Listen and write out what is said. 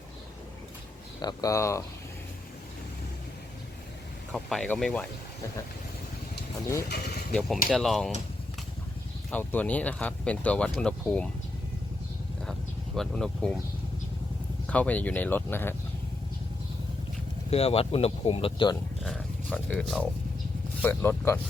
แล้วก็ เข้าไปก็ไม่ไหวนะฮะ ตอนนี้เดี๋ยวผมจะลอง เอาตัวนี้นะครับ เป็นตัววัดอุณหภูมิ นะครับ วัดอุณหภูมิ เข้าไปอยู่ในรถนะฮะ เพื่อวัดอุณหภูมิรถยนต์ก่อนอื่นเรา เปิดรถก่อน